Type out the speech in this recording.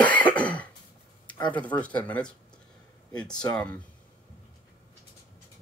After the first 10 minutes, it's